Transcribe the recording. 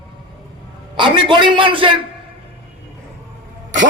আপনি গরিব মানুষের।